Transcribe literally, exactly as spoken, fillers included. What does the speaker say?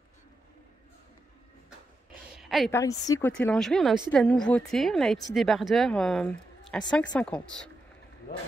Allez, par ici, côté lingerie, on a aussi de la nouveauté. On a les petits débardeurs euh, à cinq cinquante.